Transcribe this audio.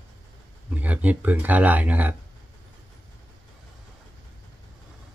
นี่ครับ เห็ดเผิ้งขาลายนะครับ